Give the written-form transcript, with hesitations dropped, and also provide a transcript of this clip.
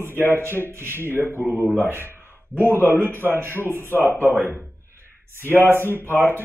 Gerçek kişiyle kurulurlar. Burada lütfen şu hususu atlamayın. Siyasi parti